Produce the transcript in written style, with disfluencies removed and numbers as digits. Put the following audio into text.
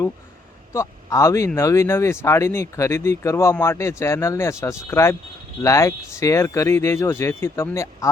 તો આવી નવી નવી સાડીની ખરીદી કરવા માટે ચેનલને subscribe, like, share કરી દેજો, જેથી તમને.